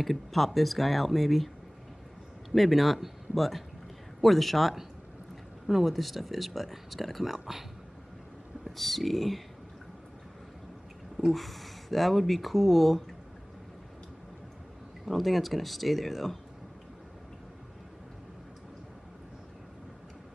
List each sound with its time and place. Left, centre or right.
0.0 s speech: centre
2.5 s speech: centre
8.6 s speech: centre
11.1 s speech: centre
15.0 s speech: centre